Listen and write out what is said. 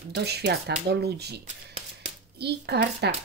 Do świata, do ludzi. I karta